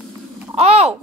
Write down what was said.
Oh!